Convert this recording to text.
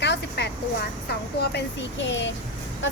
98 ตัว 2 ตัวเป็น CK.